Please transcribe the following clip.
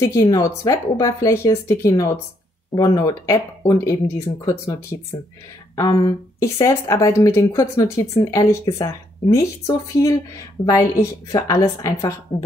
Sticky Notes Web-Oberfläche, Sticky Notes OneNote App und eben diesen Kurznotizen. Ich selbst arbeite mit den Kurznotizen ehrlich gesagt nicht so viel, weil ich für alles einfach